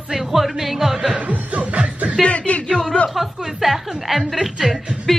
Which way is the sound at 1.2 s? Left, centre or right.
Right.